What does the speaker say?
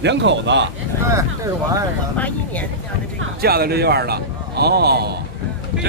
两口子。对，这是我爱人。 81年嫁到这院了。哦。